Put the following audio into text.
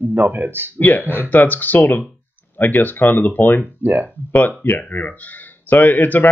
knobheads. Yeah, that's sort of, I guess, kind of the point. Yeah. But, yeah, anyway. So it's